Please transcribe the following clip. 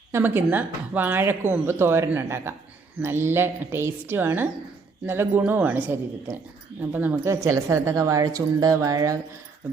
നമുക്കിന്ന് വാഴക്കൂമ്പ് തോരനുണ്ടാക്കാം. നല്ല ടേസ്റ്റുമാണ്, നല്ല ഗുണവുമാണ് ശരീരത്തിന്. അപ്പോൾ നമുക്ക് ചില സ്ഥലത്തൊക്കെ വാഴച്ചുണ്ട്, വാഴ.